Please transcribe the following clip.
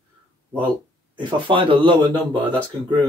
Well, if I find a lower number that's congruent